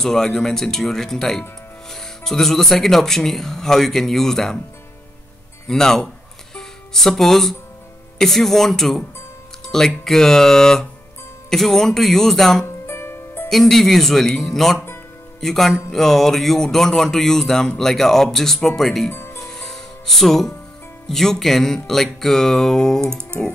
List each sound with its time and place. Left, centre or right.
0.0 s speech: centre
5.7 s speech: centre
6.5 s music: centre
8.2 s speech: centre
12.8 s music: left
13.5 s speech: centre
19.0 s music: left
19.4 s music: centre
21.1 s speech: centre